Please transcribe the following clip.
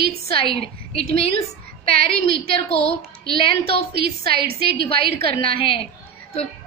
Each side. It means perimeter को length of each side से divide करना है। तो।